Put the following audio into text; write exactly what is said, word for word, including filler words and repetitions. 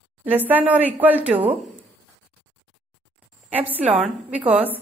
less than or equal to epsilon because.